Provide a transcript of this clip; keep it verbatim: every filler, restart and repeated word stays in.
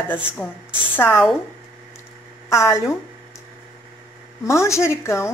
Com sal, alho, manjericão.